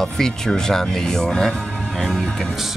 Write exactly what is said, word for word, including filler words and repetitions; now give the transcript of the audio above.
Features on the unit, and you can see.